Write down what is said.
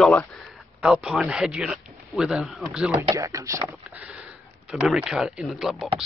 Alpine head unit with an auxiliary jack and stuff for memory card in the glove box.